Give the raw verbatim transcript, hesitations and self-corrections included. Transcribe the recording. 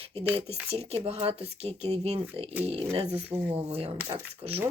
Віддаєте стільки багато, скільки він і не заслуговує, я вам так скажу.